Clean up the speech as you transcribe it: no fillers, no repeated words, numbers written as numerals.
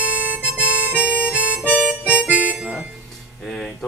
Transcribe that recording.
Né? Então.